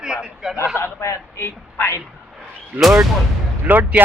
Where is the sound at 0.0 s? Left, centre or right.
Centre.